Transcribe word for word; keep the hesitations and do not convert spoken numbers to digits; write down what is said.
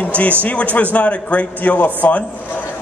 D C, which was not a great deal of fun.